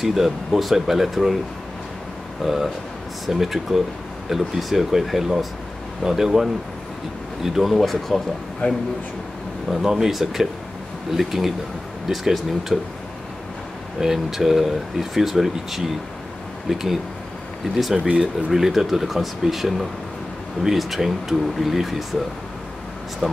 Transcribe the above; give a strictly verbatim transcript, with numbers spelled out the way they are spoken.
See the both side bilateral uh, symmetrical alopecia, quite hair loss. Now that one, you, you don't know what's the cause. Uh? I'm not sure. Uh, normally it's a cat licking it. Uh. This cat is neutered, and uh, it feels very itchy licking it. This may be related to the constipation. No? Maybe he's trying to relieve his uh, stomach.